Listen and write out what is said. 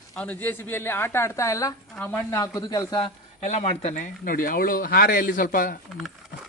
ಅವನು JCBಯಲ್ಲಿ ಆಟ ಆಡ್ತಾ ಎಲ್ಲ ಆ ಮಣ್ಣು ಹಾಕೋದು ಕೆಲಸ ಎಲ್ಲ ಮಾಡ್ತಾನೆ. ನೋಡಿ, ಅವಳು ಹಾರೆಯಲ್ಲಿ ಸ್ವಲ್ಪ.